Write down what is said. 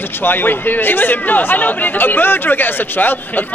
A trial. Wait, who is it? It's simple as that. No, I know, but A murderer gets a trial.